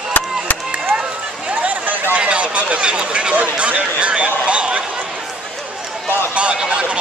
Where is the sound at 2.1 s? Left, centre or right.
Right.